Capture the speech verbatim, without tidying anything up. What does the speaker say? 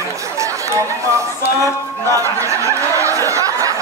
Amak pak nak.